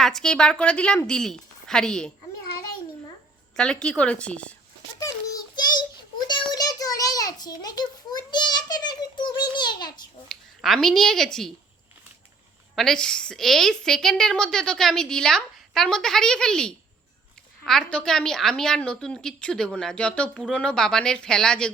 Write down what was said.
আজকেই বার করে দিলাম, দিলি হারিয়ে। আমি হারাইনি মা। তাহলে কি করেছিস? ওটা নিচেই উড়ে উড়ে চলে গেছে, নাকি ফুট দিয়ে গেছে, নাকি তুমি নিয়ে গেছো? আমি নিয়ে গেছি? মানে এই সেকেন্ডের মধ্যে তোকে আমি দিলাম, তার মধ্যে হারিয়ে ফেললি। আর তোকে আমি আর নতুন কিচ্ছু দেবো না, যত পুরনো বাবানের ফেলা যে।